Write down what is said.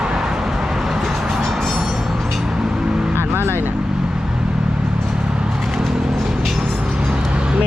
อ่านว่าอะไรเนี่ย